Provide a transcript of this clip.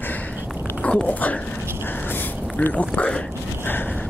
5、6。